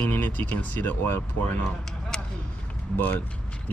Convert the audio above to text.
Cleaning it, you can see the oil pouring out, but.